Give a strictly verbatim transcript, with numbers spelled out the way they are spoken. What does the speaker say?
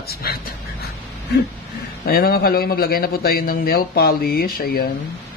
Ayan mga kaloy, maglagay na po tayo ng nail polish. Ayan.